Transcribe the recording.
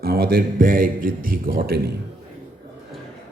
আমাদের ব্যয় বৃদ্ধি ঘটেনি।